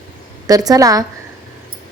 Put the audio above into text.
तर चला.